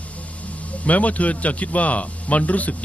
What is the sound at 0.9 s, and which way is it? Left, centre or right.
A man's voice, left.